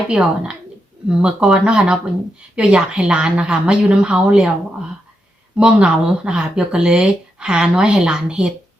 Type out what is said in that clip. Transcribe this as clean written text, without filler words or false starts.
เปียวนะ เมื่อก่อนเนาะค่ะเนาะเปียวอยากให้หลานนะคะ มาอยู่นำเฮาแล้ว บ่เหงานะคะ เปียวก็เลยหาน้อยให้หลานเฮ็ด